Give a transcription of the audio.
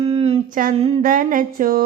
ചന്ദന.